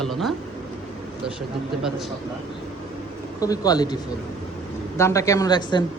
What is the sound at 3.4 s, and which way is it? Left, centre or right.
Speech, centre.